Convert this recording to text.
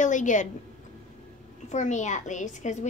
Really good. For me at least, because we